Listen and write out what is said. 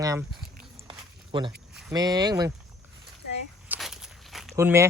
งาม พุ่นน่ะแม่งมึง ใช่ ทุนแม่